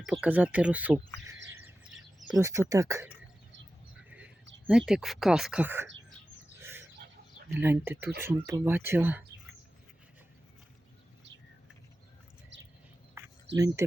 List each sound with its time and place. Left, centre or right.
0.0 s speech: centre
2.2 s speech: centre
4.9 s speech: centre
6.6 s a sound: centre
7.5 s speech: centre
13.5 s speech: right